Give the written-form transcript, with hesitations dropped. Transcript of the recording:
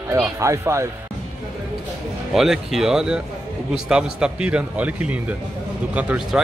Aí, ó, high five. Olha aqui, olha. O Gustavo está pirando. Olha que linda. Do Counter-Strike.